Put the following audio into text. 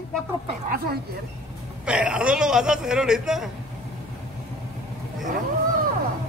Cuatro pedazos si quieres. Pedazos lo vas a hacer ahorita. Mira.